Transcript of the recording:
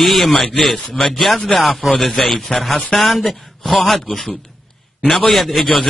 مجلس و جذب افراد ضعیفتر هستند خواهد گشود. نباید اجازه.